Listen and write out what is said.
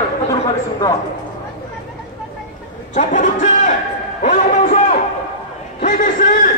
하도록 하겠습니다. 자포독재 어용방송 KBS.